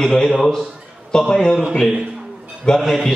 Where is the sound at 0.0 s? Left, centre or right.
Centre.